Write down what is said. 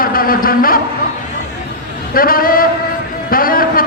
দলের জন্য। এবারে দলের।